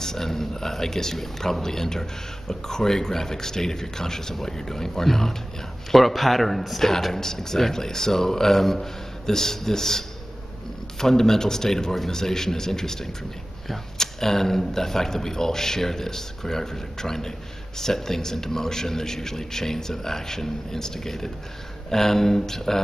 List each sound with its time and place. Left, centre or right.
0.0 s speech: centre